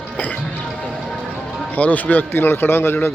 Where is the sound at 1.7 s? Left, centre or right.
Left.